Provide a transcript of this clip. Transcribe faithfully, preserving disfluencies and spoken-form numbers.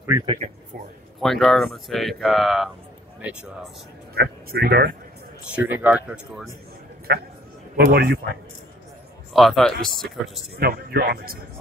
Who are you picking for? Point guard, I'm going to take um, Nate Scheelhaase. Okay. Shooting guard? Shooting guard, Coach Gordon. Okay. What, what are you playing? Oh, I thought this is a coach's team. No, but you're on the team.